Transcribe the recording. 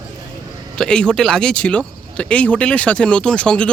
তো এই হোটেল আগেই ছিল, তো এই হোটেলের সাথে নতুন সংযোজন।